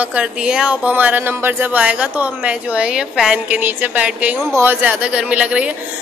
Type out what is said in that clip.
कर दी है। अब हमारा नंबर जब आएगा तो अब मैं जो है ये फ़ैन के नीचे बैठ गई हूँ, बहुत ज़्यादा गर्मी लग रही है।